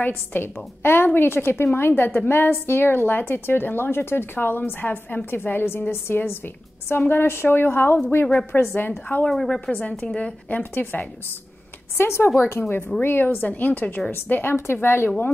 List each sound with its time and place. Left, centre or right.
0.0 s a woman's voice: left
9.7 s a woman's voice: left
10.6 s a woman's voice: left
12.0 s a woman's voice: left
14.1 s a woman's voice: left